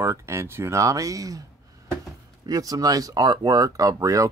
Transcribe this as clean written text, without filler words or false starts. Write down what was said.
And Toonami. We get some nice artwork of Ryo